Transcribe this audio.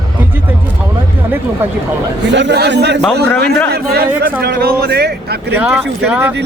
ती जी त्यांची भावना आहे ती अनेक लोकांची भावना आहे. भाऊ रवींद्र एक सांगतो, जळगावमध्ये ठाकरेंच्या शिवसेनेचे.